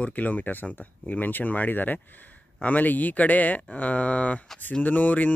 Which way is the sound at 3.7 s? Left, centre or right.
Left.